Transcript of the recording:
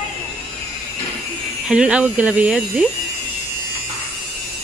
حلوين قوي الجلابيات دي.